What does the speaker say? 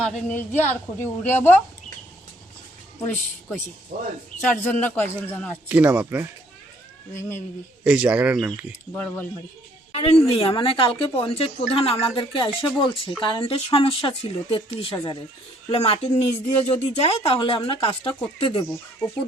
মাটির নিচ দিয়ে আর খুঁটি উড়াবো, পুলিশ কইছি। চারজন না কয়জন যেন আছে। কি নাম আপনার? রহিমা বিবি। এই জায়গাটার নাম কি? বড় বোয়ালমারি। কারেন্ট নিয়ে মানে কালকে পঞ্চায়েত প্রধান আমাদেরকে এসে বলছে কারেন্টের সমস্যা ছিল 33,000-এর, বলে মাটির নিচ দিয়ে যদি যায় তাহলে আমরা কাজটা করতে দেব, উপর।